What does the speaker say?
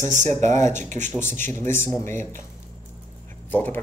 Ansiedade que eu estou sentindo nesse momento. Volta para